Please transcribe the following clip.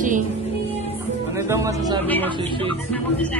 Ano daw masasabi mo, Shishi?